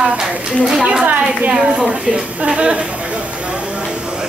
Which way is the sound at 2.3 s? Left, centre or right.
Right.